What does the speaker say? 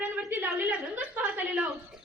वरती लावलेला रंगच पाहत आलेलो आहोत.